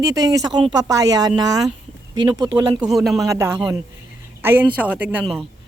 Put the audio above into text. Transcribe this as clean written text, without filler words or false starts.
Dito yung isa kong papaya na pinuputulan ko ho ng mga dahon. Ayan siya, oh, tignan mo.